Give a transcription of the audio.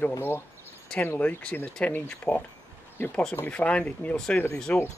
Don't know, 10 leeks in a 10-inch pot. You'll possibly find it and you'll see the result.